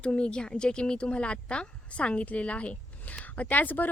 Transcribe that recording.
तुम्ही घ्या, जे की मी तुम्हाला आत्ता सांगितलेलं आहे. त्याचबरोबर.